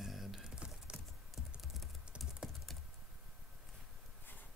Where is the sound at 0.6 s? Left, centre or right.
Centre.